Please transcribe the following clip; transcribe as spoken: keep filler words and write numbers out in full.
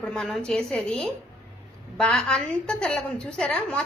ఇప్పుడు మనం చేసేది బా అంత తెల్లగా ఉంది చూసారా?